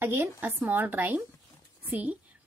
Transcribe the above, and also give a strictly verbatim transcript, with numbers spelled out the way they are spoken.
Again a small rhyme. See.